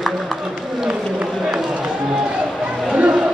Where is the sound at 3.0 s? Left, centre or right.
Right.